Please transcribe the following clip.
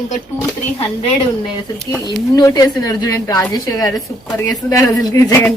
ఇంకా 200-300 ఉన్నాయి. అసలుకి ఎన్ని నోటేస్తున్నారు చూడండి. రాజేష్ గారు సూపర్ చేస్తున్నారు అసలు నిజంగా.